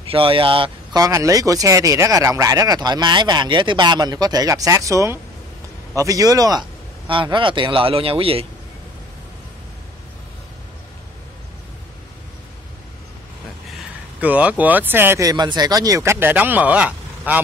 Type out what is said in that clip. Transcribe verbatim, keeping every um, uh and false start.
Rồi à, khoang hành lý của xe thì rất là rộng rãi, rất là thoải mái, và hàng ghế thứ ba mình có thể gập sát xuống ở phía dưới luôn ạ. À. À, rất là tiện lợi luôn nha quý vị. Cửa của xe thì mình sẽ có nhiều cách để đóng mở ạ. À.